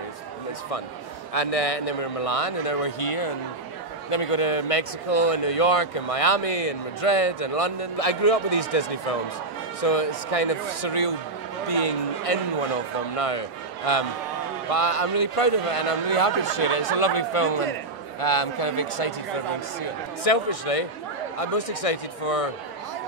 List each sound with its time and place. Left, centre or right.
1.3 s speech: left
20.2 s speech: left